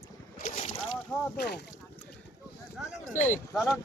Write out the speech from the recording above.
খাওয়া খাওয়া তো।